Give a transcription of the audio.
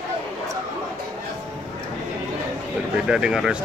Berbeda dengan restoran.